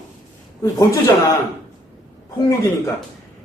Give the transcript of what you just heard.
그래서 범죄잖아. 폭력이니까.